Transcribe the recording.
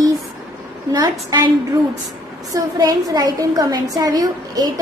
Nuts and roots. So friends, write in comments, have you ate